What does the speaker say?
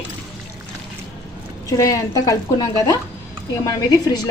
చూడండి, అంతా కలుపుకున్నాం కదా. ఇక మనం ఇది ఫ్రిడ్జ్లో.